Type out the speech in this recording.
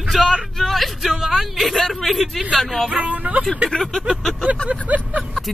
Giorgio, il Giovanni, l'Ermenegilda nuovo. Bruno. Ti